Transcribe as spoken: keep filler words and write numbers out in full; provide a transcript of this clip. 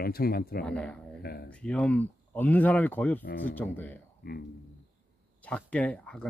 엄청 많더라고요. 많아요. 예. 비염 없는 사람이 거의 없을 음. 정도예요. 음. 작게 하거나.